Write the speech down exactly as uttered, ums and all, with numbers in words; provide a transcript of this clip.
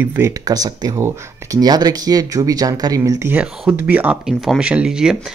Wait कर सकते हो। लेकिन याद रखिए, जो भी जानकारी मिलती है खुद भी आप इन्फॉर्मेशन लीजिए।